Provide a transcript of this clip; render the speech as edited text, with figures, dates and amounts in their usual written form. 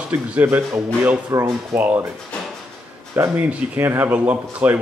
Exhibit a wheel-thrown quality. That means you can't have a lump of clay.